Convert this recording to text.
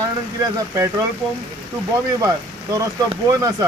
कारण कितें आसा, petrol pump to Bobby bar तो रस्तो बंद आसा.